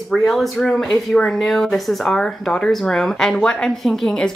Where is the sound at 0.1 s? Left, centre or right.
Centre.